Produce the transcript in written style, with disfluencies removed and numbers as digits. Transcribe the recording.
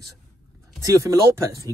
Teofimo Lopez, he